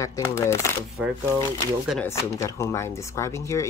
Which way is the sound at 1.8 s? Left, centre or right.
Centre.